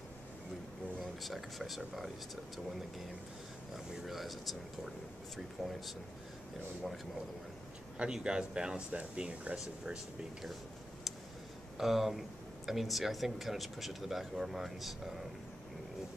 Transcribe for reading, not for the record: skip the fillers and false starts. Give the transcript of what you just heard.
We're willing to sacrifice our bodies to win the game. We realize it's an important 3 points, and we want to come out with a win. How do you guys balance that, being aggressive versus being careful? I mean, I think we kind of just push it to the back of our minds.